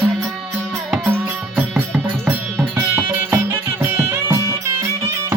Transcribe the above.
(no speech)